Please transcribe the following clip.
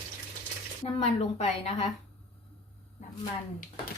น้ำมันลงไปนะคะ น้ำมัน